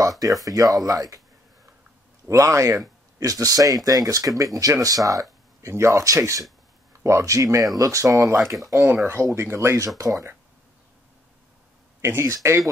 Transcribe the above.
Out there for y'all like lying is the same thing as committing genocide, and y'all chase it while G-Man looks on like an owner holding a laser pointer. And he's able